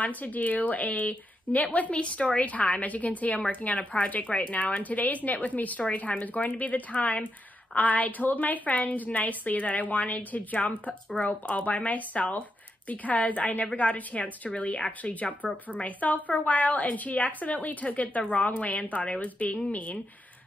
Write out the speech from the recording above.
Want to do a Knit With Me story time. As you can see, I'm working on a project right now, and today's Knit With Me story time is going to be the time I told my friend nicely that I wanted to jump rope all by myself because I never got a chance to really actually jump rope for myself for a while, and she accidentally took it the wrong way and thought I was being mean.